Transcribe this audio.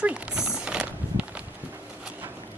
Treats.